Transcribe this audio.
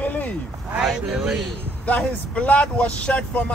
Believe. I believe. That his blood was shed for my